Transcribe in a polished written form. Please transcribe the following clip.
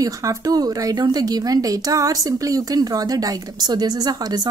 You have to write down the given data or simply you can draw the diagram. So this is a horizontal.